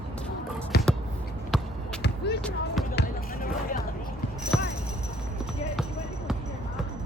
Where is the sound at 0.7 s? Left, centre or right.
Left.